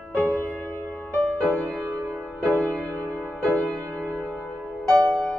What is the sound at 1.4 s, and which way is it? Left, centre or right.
Music, right.